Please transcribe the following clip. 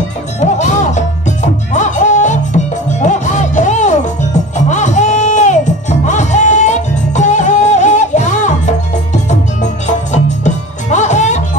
O A A E O A Y A E A E C E ya A E.